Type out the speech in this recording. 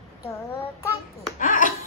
Turun kaki. Ah.